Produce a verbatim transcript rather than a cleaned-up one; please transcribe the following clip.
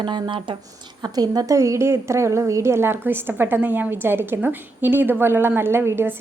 എന്നാട്ടോ. അപ്പോൾ ഇന്നത്തെ വീഡിയോ ഇത്രയേ ഉള്ളൂ. വീഡിയോ എല്ലാവർക്കും ഇഷ്ടപ്പെട്ടെന്ന് ഞാൻ വിചാരിക്കുന്നു. ഇനി ഇതുപോലുള്ള നല്ല വീഡിയോസ്.